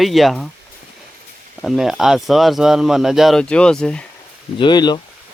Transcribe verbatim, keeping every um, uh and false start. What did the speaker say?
ગયા હા. અને આ સવાર સવારમાં નજારો કેવો છે જોઈ લો.